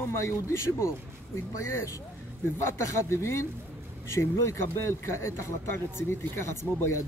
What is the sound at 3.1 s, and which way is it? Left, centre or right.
Speech, left.